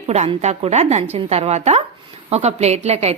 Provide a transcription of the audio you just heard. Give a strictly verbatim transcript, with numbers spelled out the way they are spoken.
ఇప్పుడు అంతా కూడా దంచిన తర్వాత ఒక ప్లేట్లోకి.